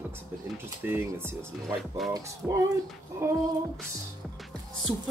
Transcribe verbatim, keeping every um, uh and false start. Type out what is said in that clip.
Looks a bit interesting. Let's see what's in the white box. White box. Super.